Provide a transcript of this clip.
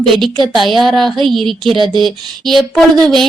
வெடிக்க தயாராக இருக்கிறது. எப்பொழுது.